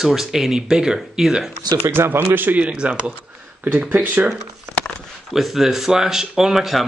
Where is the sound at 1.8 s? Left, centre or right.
Right.